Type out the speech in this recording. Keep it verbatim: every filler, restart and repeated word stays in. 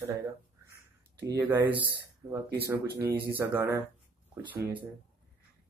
रहेगा। तो ये गाइस, बाकी इसमें कुछ नहीं, इजी सा गाना है, कुछ नहीं है इसमें।